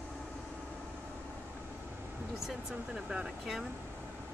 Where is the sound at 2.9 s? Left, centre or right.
Centre.